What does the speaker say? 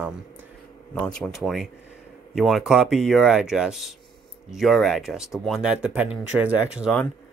Nonce 120. You want to copy your address, the one that the pending transaction's on.